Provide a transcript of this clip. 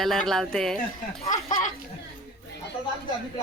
Colour लावते.